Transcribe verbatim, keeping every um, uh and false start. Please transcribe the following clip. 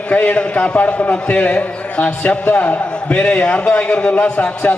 ಕೈ ಹಿಡಿದು ಕಾಪಾಡ್ತಾನ ಅಂತೇಳಿ. ಆ ಶಬ್ದ ಬೇರೆ ಯಾರ್ದೋ ಆಗಿರೋದಿಲ್ಲ, ಸಾಕ್ಷಾತ್.